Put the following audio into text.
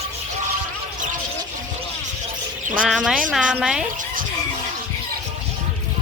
มาไหมมาไหม